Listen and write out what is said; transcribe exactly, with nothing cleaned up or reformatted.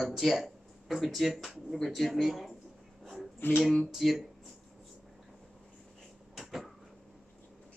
បញ្ជាក់រុក្ខជាតិរុក្ខជាតិនេះមានជាតិ។